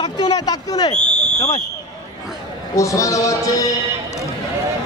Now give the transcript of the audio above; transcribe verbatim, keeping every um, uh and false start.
ताकतीव नाही, ताकतीव नाही, शाबाश. उस्मानाबादचे.